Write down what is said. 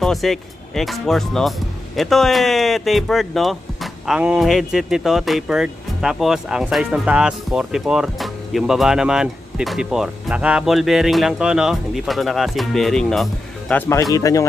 Toseek X-Force, no. Ito eh tapered, no. Ang headset nito tapered. Tapos ang size ng taas 44, yung baba naman 54. Naka ball bearing lang to, no. Hindi pa to naka seal bearing, no. Tapos makikita nyo.